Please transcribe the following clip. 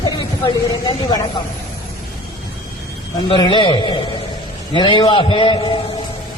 தெரிவித்துக் கொள்கிறேன். நன்றி, வணக்கம். நண்பர்களே, நிறைவாக.